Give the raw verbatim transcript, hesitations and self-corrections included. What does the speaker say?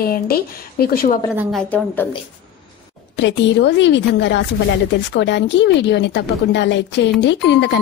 చేయండి, మీకు శుభప్రదంగా అయితే ఉంటుంది. ప్రతిరోజు ఈ విధంగా రాశి ఫలాలు తెలుసుకోవడానికి వీడియోని తప్పకుండా లైక్ చేయండి. క్రింద.